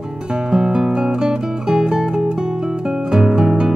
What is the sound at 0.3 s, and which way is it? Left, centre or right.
Music, centre.